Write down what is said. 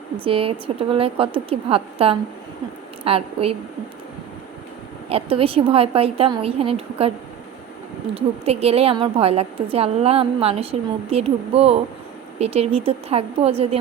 যে ছোটোবেলায় কত কি ভাবতাম, আর ওই এত বেশি ভয় পাইতাম ওইখানে ঢুকতে গেলেই আমার ভয় লাগতো যে আল্লাহ, আমি মানুষের মুখ দিয়ে ঢুকবো, পেটের ভিতর থাকবো, যদি।